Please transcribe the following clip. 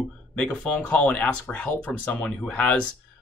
make a phone call and ask for help from someone who has